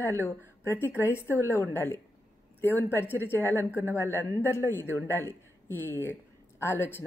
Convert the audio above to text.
ప్రతి క్రైస్తవుల్లో ఉండాలి. దేవుని పరిచర్య చేయాలనుకున్న వాళ్ళందరిలో ఇది ఉండాలి, ఈ ఆలోచన.